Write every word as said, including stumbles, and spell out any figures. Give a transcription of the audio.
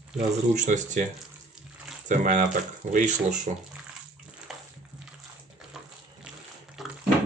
Для зручності. Це в мене так вийшло, що.